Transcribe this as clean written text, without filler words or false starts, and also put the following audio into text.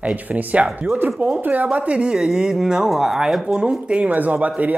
É diferenciado. E outro ponto é a bateria. E não, a Apple não tem mais uma bateria.